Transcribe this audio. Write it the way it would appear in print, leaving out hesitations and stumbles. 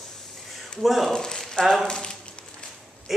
Well,